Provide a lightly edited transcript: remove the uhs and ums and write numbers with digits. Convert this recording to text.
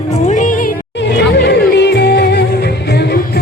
ஒளியை தந்திட.